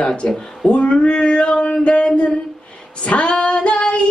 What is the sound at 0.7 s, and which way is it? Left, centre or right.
Female singing, left.